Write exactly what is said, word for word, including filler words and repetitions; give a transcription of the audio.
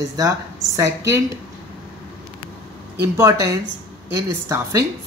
Is the second importance in staffing.